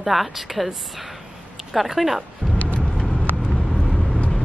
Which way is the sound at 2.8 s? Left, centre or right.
Left.